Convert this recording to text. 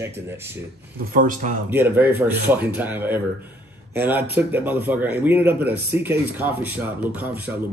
That shit. The first time. Yeah, the very first fucking time ever. And I took that motherfucker, and we ended up at a CK's coffee shop, little coffee shop, little.